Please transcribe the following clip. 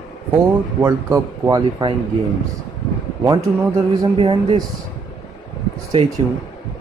4 World Cup qualifying games. Want to know the reason behind this? Stay tuned.